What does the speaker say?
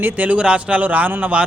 తెలుగు రాష్ట్రాలు రానున్న వారం.